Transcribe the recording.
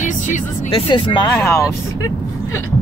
She's listening. This is my house.